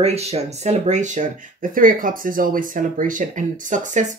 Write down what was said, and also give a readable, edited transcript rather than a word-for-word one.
Celebration. The Three of Cups is always celebration and success.